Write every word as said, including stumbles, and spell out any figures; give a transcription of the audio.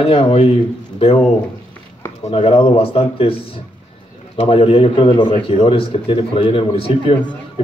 Hoy veo con agrado bastantes, la mayoría yo creo de los regidores que tiene por ahí en el municipio.